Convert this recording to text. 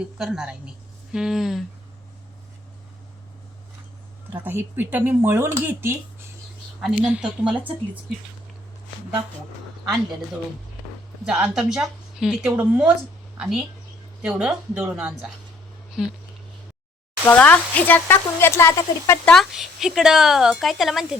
करणार आहे मी. तर आता हे पीठ मी मळून घेते आणि नंतर तुम्हाला चकलीच पीठ दाखवू आणलेलं दळून. जा आणि तुमच्या ते तेवढं मोज आणि तेवढं दळून आण जा. बघा, ह्याच्यात टाकून घेतला आता कढीपत्ता. इकडं काय त्याला म्हणते?